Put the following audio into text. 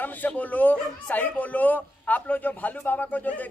से बोलो, सही बोलो। आप लोग जो भालू बाबा को जो।